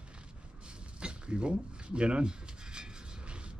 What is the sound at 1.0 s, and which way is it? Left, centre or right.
Rub, right.